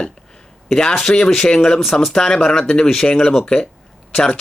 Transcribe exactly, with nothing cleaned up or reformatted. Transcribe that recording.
രാഷ്ട്രീയ വിഷയങ്ങളും സംസ്ഥാന ഭരണത്തിന്റെ വിഷയങ്ങളുമൊക്കെ ചർച്ച.